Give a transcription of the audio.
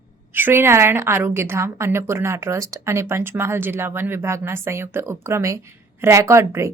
શ્રીનારાયણ આરોગ્યધામ, Annapurna trust અને પંચમહાલ જિલ્લા one વિભાગના સંયુક્ત ઉપક્રમે રેકોર્ડ બ્રેક.